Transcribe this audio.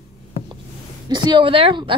You see over there?